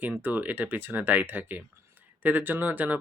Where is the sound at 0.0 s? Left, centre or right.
Right.